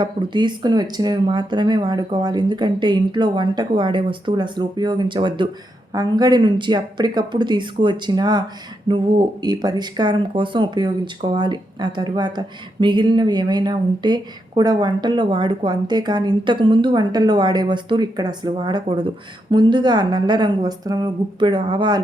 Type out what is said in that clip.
అప్పుడు తీసుకుని వచ్చినవి మాత్రమే వాడుకోవాలి. ఎందుకంటే ఇంట్లో వంటకు వాడే వస్తువులు అసలు ఉపయోగించవద్దు. అంగడి నుంచి అప్పటికప్పుడు తీసుకువచ్చిన నువ్వు ఈ పరిష్కారం కోసం ఉపయోగించుకోవాలి. ఆ తరువాత మిగిలినవి ఏమైనా ఉంటే కూడా వంటల్లో వాడుకో. అంతేకాని ఇంతకుముందు వంటల్లో వాడే వస్తువులు ఇక్కడ అసలు వాడకూడదు. ముందుగా నల్ల రంగు వస్త్రంలో గుప్పెడు ఆవాలు.